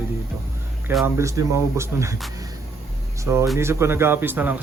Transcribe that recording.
Dito. Kaya ang bilis din maubos nun eh. So inisip ko nag-guppies na lang.